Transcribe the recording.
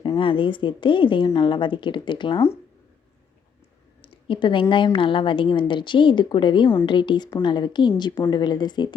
அதையும் சேர்த்து இதையும் நல்லா வதக்கி எடுத்துக்கலாம். இப்போ வெங்காயம் நல்லா வதங்கி வந்துருச்சு. இது கூடவே 1.5 டீஸ்பூன் அளவுக்கு இஞ்சி பூண்டு விழுது சேர்த்து.